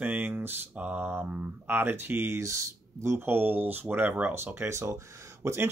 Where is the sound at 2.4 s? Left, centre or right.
Right.